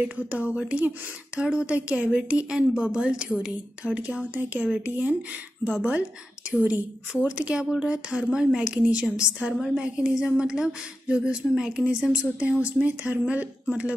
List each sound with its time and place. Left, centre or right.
0.0 s a woman's voice: centre